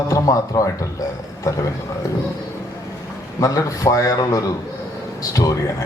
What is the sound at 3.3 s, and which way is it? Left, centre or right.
Speech, left.